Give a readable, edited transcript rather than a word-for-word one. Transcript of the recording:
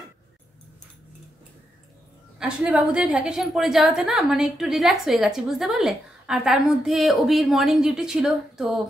আসলে বাবুদের ভ্যাকেশন পড়ে যাওয়াতে না মানে একটু রিল্যাক্স হয়ে গেছে, বুঝতে পারলে? আর তার মধ্যে অভির মর্নিং ডিউটি ছিল, তো।